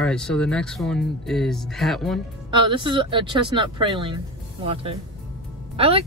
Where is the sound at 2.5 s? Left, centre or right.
Centre.